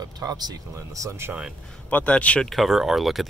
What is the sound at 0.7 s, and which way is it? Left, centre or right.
Speech, right.